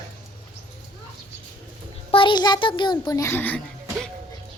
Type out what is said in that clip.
परील जातो घेऊन पुण्याला.